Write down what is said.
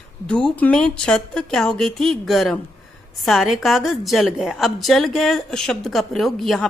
धूप में छत क्या हो गई थी? गर्म। सारे कागज जल गए। अब जल गए शब्द का प्रयोग यहाँ।